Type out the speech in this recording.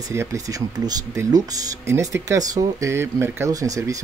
Sería PlayStation Plus Deluxe. En este caso, mercados en servicio.